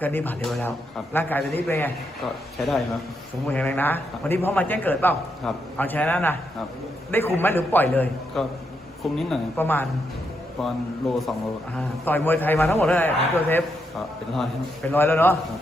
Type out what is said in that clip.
กันนี้ผ่านเรียบร้อยแล้ว ครับ ร่างกายตอนนี้เป็นไง ก็ใช้ได้ครับ สมบูรณ์แข็งแรงนะ วันนี้พร้อมมาแจ้งเกิดเปล่า ครับ เอาชนะนะ ครับ ได้คุมไหมหรือปล่อยเลย ก็คุมนิดหน่อยครับ ประมาณ ประมาณโล2 โล ต่อยมวยไทยมาทั้งหมดเลยของโจเซฟ ก็เป็นร้อยครับ เป็นร้อยแล้วเนาะ